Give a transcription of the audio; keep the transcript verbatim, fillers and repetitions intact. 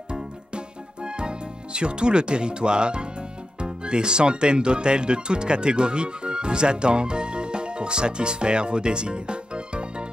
Sur tout le territoire, des centaines d'hôtels de toutes catégories vous attendent pour satisfaire vos désirs.